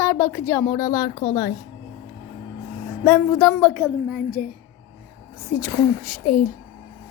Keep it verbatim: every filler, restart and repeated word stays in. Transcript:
Bakacağım, oralar kolay. Ben buradan bakalım bence. Burası hiç korkunç değil.